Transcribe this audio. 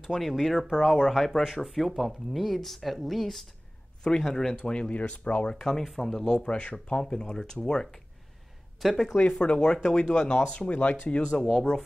Liter per hour high pressure fuel pump needs at least 320 liters per hour coming from the low pressure pump in order to work. Typically, for the work that we do at Nostrum, we like to use the Walbro